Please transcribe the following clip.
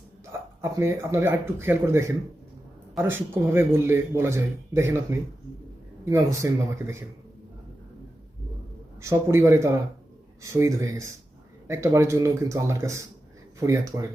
আপনি আপনারা আরেকটু খেয়াল করে দেখেন, আরও সূক্ষ্মভাবে বললে বলা যায়, দেখেন আপনি ইমাম হোসেন বাবাকে দেখেন, সপরিবারে তারা শহীদ হয়ে গেছে, একটা বারের জন্য কিন্তু আল্লাহর কাছে ফরিয়াদ করেন।